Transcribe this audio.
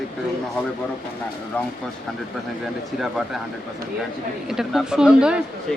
হবে বড় রং কস 100% গ্যারান্টি, ছিঁড়া ফাটা 100% গ্যারান্টি। এটা খুব সুন্দর।